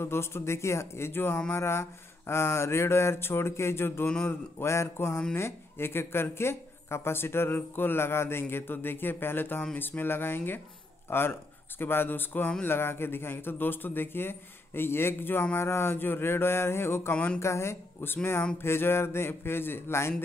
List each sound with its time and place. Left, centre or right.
0.0 s speech: left
17.1 s speech: left
17.4 s speech: left